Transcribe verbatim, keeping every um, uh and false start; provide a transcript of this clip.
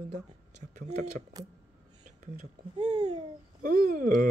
자, 병 딱 잡고, 자, 병 잡고.